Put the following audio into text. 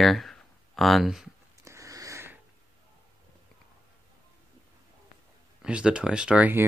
Here on, here's the Toy Story here.